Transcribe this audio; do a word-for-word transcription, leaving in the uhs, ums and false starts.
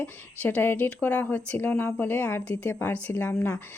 সেটা এডিট করা হচ্ছিল না বলে আর দিতে পারছিলাম না।